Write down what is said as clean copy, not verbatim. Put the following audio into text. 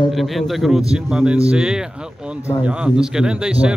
Im Hintergrund sieht man den See und ja, das Gelände ist sehr